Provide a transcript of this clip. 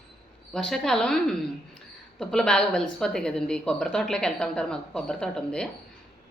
వర్షాకాలం తుప్పలు బాగా వలిసిపోతాయి కదండి. కొబ్బరి తోటలోకి వెళ్తూ ఉంటారు. మాకు కొబ్బరి తోట ఉంది.